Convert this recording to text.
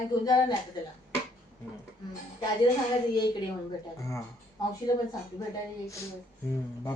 घेऊन जाणार नाही आता त्याला. त्या आजीला सांगायचं ये इकडे म्हणून भेटायला. मावशीला पण सांगतो भेटायला ये इकडे.